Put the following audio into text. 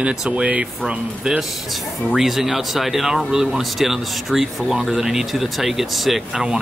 Minutes away from this. It's freezing outside, and I don't really want to stand on the street for longer than I need to. That's how you get sick. I don't want